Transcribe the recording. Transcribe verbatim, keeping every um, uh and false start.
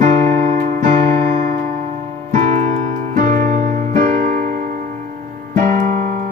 (no speech)